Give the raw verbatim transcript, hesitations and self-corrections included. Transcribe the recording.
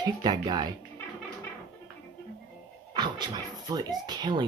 Kick that guy. Ouch, my foot is killing.